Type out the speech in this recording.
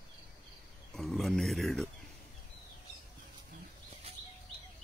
అల్లనేరేడు.